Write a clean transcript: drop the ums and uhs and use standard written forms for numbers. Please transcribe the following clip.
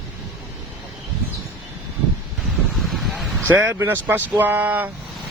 Sir, Buenas Pascua.